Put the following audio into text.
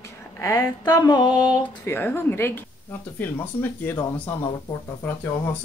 Äta mat, för jag är hungrig. Jag har inte filmat så mycket idag när Sanna har varit borta för att jag har